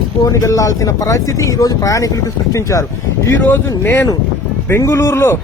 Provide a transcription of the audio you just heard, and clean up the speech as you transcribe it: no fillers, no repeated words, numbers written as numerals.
వెళ్లాల్సిన పరిస్థితి ఈ రోజు ప్రయాణికులకు సృష్టించారు. ఈ రోజు నేను బెంగుళూరులో